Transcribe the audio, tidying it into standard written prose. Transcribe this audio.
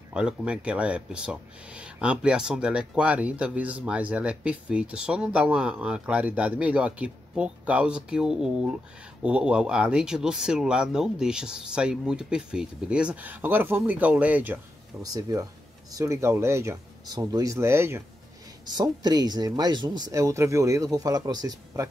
Olha como é que ela é, pessoal. A ampliação dela é 40 vezes mais, ela é perfeita. Só não dá uma claridade melhor aqui por causa que a lente do celular não deixa sair muito perfeito, beleza? Agora vamos ligar o LED, ó, pra você ver, ó. Se eu ligar o LED, ó, são dois LED, ó. São três, né? Mais um é ultravioleta. Eu vou falar pra vocês pra